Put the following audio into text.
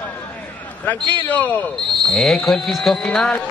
Tranquilo! Ecco il fischio finale.